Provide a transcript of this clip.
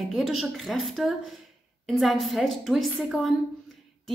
Energetische Kräfte in sein Feld durchsickern, die